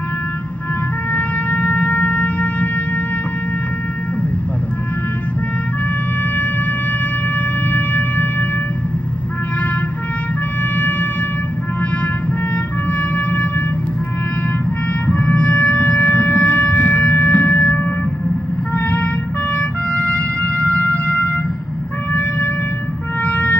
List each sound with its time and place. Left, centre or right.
1.1 s shofar: left
7.7 s shofar: left
10.8 s wind instrument: left
13.1 s wind instrument: left
15.1 s emergency vehicle: left
15.9 s shofar: left
20.4 s music: left
23.2 s music: left